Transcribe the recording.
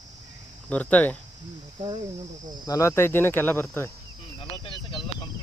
ಬರ್ತವೆ. 45 ದಿನಕ್ಕೆಲ್ಲ ಬರ್ತವೆ. 45 ದಿವಸಕ್ಕೆಲ್ಲ.